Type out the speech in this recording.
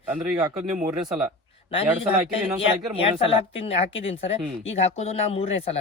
ಅಂದ್ರೆ ಈಗ ಹಾಕೋದ್ ನೀವು ಮೂರನೇ ಸಲ? ಎರಡ್ ನಾನು ಈಗ ಸಲ ಹಾಕಿರಿ, ಇನ್ನೊಂದ್ ಸಲ ಹಾಕಿದ್ರೆ ಮೂರನೇ ಎರಡ್ ಸಲ ಹಾಕಿದೀನಿ ಸರ್. ಈಗ ಹಾಕೋದು ನಾ ಮೂರನೇ ಸಲ.